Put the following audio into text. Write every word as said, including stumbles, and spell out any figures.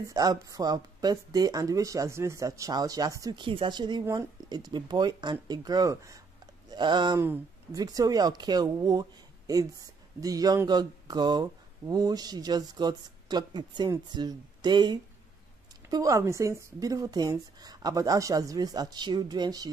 Up for her birthday and the way she has raised her child. She has two kids, actually, one a boy and a girl. Um, Victoria Okeowo is the younger girl who she just got clocked eighteen today. People have been saying beautiful things about how she has raised her children. She